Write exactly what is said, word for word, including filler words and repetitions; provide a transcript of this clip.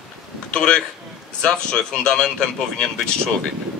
Których zawsze fundamentem powinien być człowiek.